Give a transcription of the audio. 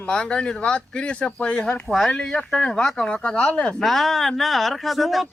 માંગાની વાત કરી છે, પણ એ હરખું હાલી એક તને વાંકા વાંકા હાલે છે. ના ના, હરખા શું? દાદા.